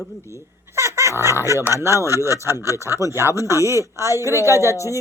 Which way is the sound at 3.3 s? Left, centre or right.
Right.